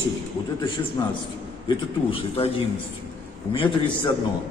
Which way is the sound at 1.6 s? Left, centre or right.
Left.